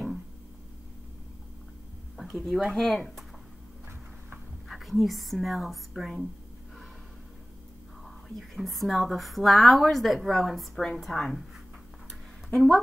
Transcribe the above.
I'll give you a hint. How can you smell spring? Oh, you can smell the flowers that grow in springtime. And what